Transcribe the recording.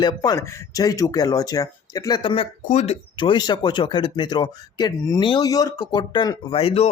પણ જઈ ચૂકેલો છે. એટલે તમે ખુદ જોઈ શકો છો ખેડૂત મિત્રો કે New York cotton વાયદો.